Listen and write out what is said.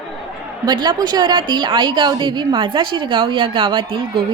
बदलापूर शहरातील आई गावदेवी माझा शिरगाव या गावातील.